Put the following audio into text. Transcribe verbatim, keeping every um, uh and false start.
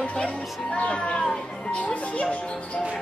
Хороший.